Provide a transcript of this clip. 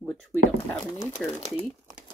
which we don't have in New Jersey.